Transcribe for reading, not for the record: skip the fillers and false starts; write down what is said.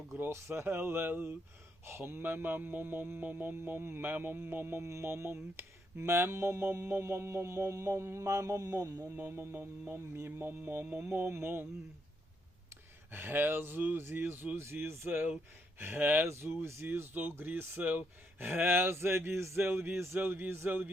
Гроселел, хомемемомомомомомемомомомомом, мемомомомомомомомемомомомомомомомомомомом. Гезу зізу зізел, гезу зізу грісел, гезе візел візел візел.